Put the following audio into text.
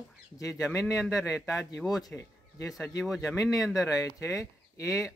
જે જમીનની અંદર રહેતા જીવો છે, જે સજીવો જમીનની અંદર રહે છે, એ.